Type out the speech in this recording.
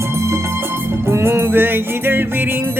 குமுத இதழ் விரிந்த.